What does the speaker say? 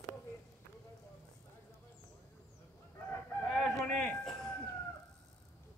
É, Juninho.